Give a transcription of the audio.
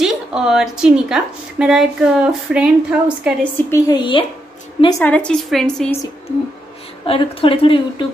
और चीनी का। मेरा एक फ्रेंड था, उसका रेसिपी है ये। मैं सारा चीज़ फ्रेंड से ही सीखती हूँ और थोड़े थोड़े यूट्यूब।